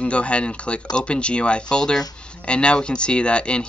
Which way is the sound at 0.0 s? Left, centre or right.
Left.